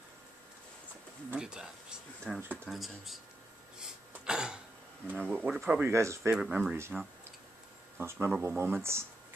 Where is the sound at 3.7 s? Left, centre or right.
Centre.